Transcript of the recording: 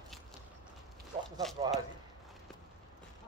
Ja, det satt bra här.